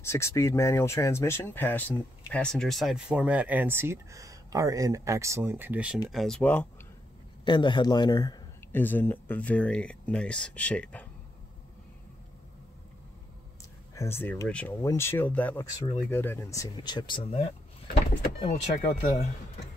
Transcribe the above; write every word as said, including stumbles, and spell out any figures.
Six-speed manual transmission, passen- passenger side floor mat and seat are in excellent condition as well. And the headliner is in very nice shape. Has the original windshield. That looks really good. I didn't see any chips on that. And we'll check out the